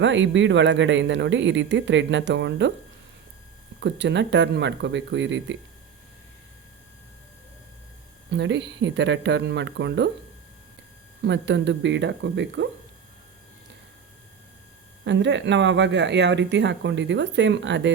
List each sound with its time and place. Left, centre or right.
0.0 s speech: right
3.8 s speech: right
8.3 s speech: right
11.2 s speech: right
15.0 s speech: right